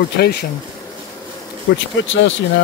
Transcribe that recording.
Rotation, which puts us,